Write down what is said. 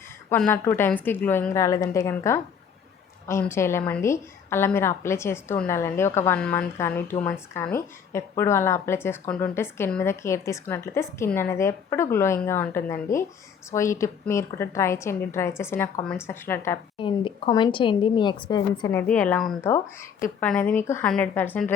1 are 2 టైమ్స్కి glowing రాలేదంటే కనుక ఏం చేయలేమండి. అలా మీరు అప్లై చేస్తూ ఉండాలండి. ఒక 1 మంత్ కానీ 2 మంత్స్ కానీ ఎప్పుడు అలా అప్లై చేసుకుంటుంటే స్కిన్ మీద కేర్ తీసుకున్నట్లయితే స్కిన్ అనేది ఎప్పుడు గ్లోయింగ్గా ఉంటుందండి. సో ఈ టిప్ మీరు కూడా ట్రై చేయండి. ట్రై చేసి నాకు కామెంట్ సెక్షన్లో ట్యాప్ చేయండి, కామెంట్ చేయండి మీ ఎక్స్పీరియన్స్ అనేది ఎలా ఉందో. టిప్ అనేది మీకు 100%